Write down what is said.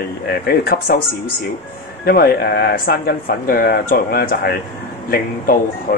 俾佢吸收少少，因為山根粉嘅作用咧就係令到佢。